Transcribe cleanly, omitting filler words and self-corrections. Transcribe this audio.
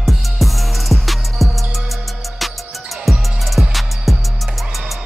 (no speech)